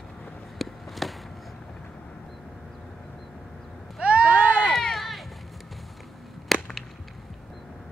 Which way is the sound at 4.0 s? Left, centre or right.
Right.